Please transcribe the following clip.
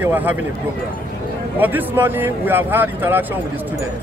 We are having a program. But this morning, we have had interaction with the students.